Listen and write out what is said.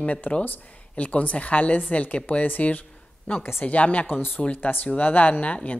Metros, el concejal es el que puede decir, no, que se llame a consulta ciudadana y